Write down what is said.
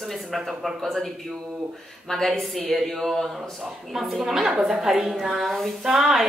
Mi è sembrato qualcosa di più magari serio, non lo so. Quindi. Ma secondo me è una cosa carina, una novità.